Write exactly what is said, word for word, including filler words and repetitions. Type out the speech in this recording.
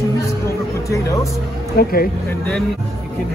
Cheese over potatoes. Okay. And then you can.